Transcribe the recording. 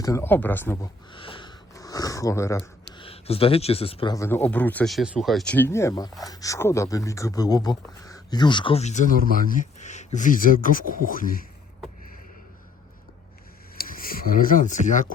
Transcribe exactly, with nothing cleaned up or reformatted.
Ten obraz, no bo cholera, zdajecie sobie sprawę, no obrócę się, słuchajcie, i nie ma. Szkoda by mi go było, bo już go widzę normalnie. Widzę go w kuchni. Elegancki. Ja.